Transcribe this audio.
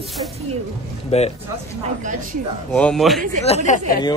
You. Bet. I got you. One more. What is it? What is it?